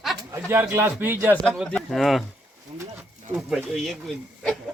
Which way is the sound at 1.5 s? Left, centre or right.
Centre.